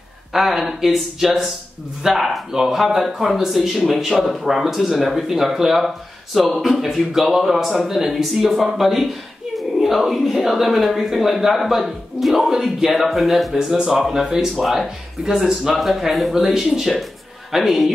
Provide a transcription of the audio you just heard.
And it's just that. You'll have that conversation, make sure the parameters and everything are clear. So if you go out or something and you see your fuck buddy, you know, you hail them and everything like that, but you don't really get up in their business or up in their face. Why? Because it's not that kind of relationship. I mean,